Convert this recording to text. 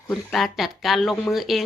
คุณตาจัดการลงมือเอง